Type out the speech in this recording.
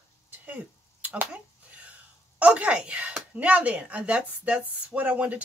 too. Okay? Okay, now then, that's what I wanted to